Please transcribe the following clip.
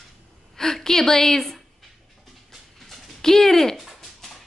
Get it, Blaze. Get it.